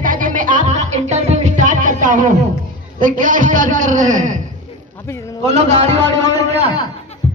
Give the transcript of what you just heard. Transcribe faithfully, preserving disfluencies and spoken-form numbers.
नेताजी, मैं आपका interview start करता हूँ। ये क्या स्टार्ट कर रहे हैं? कोनो गाड़ी वाड़ी हो क्या?